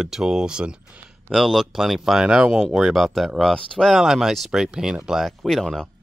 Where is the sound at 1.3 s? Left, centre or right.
Centre.